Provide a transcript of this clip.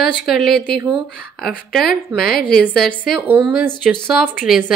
Touch कर लेती हूँ। आफ्टर मैं रेजर से वोमेन्स जो सॉफ्ट रेजर।